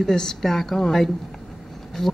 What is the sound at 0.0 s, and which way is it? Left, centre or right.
Speech, centre.